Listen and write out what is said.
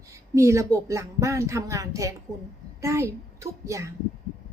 มีระบบหลังบ้านทำงานแทนคุณได้ทุกอย่าง